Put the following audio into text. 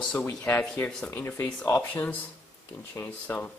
Also, we have here some interface options. You can change some.